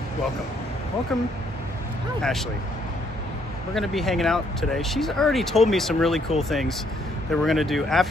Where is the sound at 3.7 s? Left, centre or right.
Centre.